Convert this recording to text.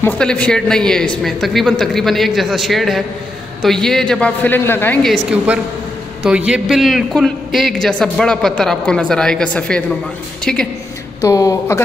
मुख्तलिफ शेड नहीं है इसमें, तकरीबन तकरीबन एक जैसा शेड है। तो ये जब आप फिलिंग लगाएंगे इसके ऊपर तो ये बिल्कुल एक जैसा बड़ा पत्थर आपको नज़र आएगा, सफ़ेद नुमा, ठीक है। तो अगर